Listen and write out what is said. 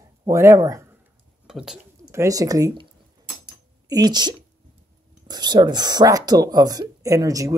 Whatever. But basically, each sort of fractal of energy.